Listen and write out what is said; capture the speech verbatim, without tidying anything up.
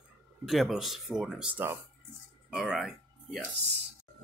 Give us food and stuff. Alright, yes.